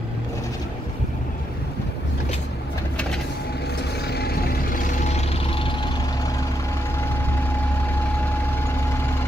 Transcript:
(no speech)